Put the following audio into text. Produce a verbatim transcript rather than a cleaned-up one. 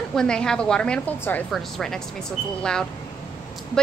When they have a water manifold. Sorry, the furnace is right next to me, so it's a little loud.